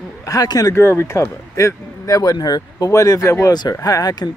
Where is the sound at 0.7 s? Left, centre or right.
Left.